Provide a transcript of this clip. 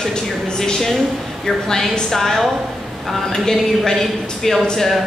To your position, your playing style, and getting you ready to be able to